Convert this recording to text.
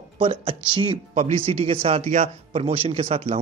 पर अच्छी पब्लिसिटी के साथ या प्रमोशन के साथ।